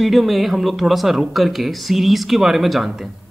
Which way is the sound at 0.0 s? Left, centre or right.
Centre.